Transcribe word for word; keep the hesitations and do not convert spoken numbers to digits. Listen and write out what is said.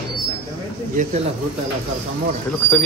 Exactamente. Y esta es la fruta de la zarzamora. Es lo que estoy viendo.